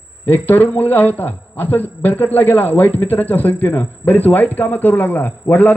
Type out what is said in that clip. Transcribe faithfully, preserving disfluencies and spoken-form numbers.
एक तरुण मुलगा होता, असंच भरकटला गेला वाईट मित्रांच्या संगतीनं, बरीच वाईट कामं करू लागला. वडिलांना.